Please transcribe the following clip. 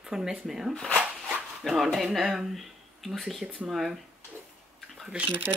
Von Messmer. Genau, den muss ich jetzt mal praktisch mir fertig.